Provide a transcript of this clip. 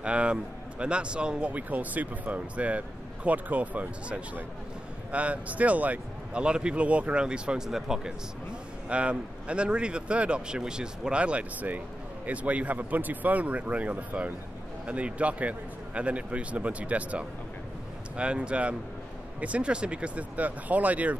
And that's on what we call superphones. They're quad-core phones, essentially. Still, like, a lot of people are walking around with these phones in their pockets. And then really the third option, which is what I'd like to see, is where you have a Ubuntu phone running on the phone, and then you dock it, and then it boots an Ubuntu desktop. Okay. And it's interesting because the whole idea of